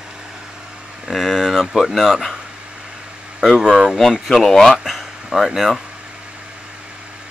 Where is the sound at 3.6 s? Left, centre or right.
Centre.